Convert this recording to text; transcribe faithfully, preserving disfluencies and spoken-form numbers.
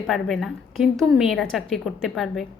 পারবে না, কিন্তু মেয়েরা চাকরি করতে পারবে।